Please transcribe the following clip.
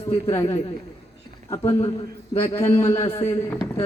उपस्थित राहिले. आपण व्याख्यानमाला असेल तर.